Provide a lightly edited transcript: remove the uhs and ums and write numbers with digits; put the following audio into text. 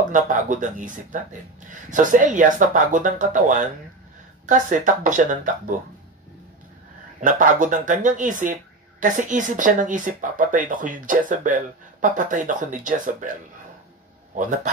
Napagod ang isip natin. So si Elias, napagod ang katawan kasi takbo siya ng takbo. Napagod ang kanyang isip kasi isip siya ng isip, papatayin ako ni Jezebel, papatayin ako ni Jezebel. O, napagod.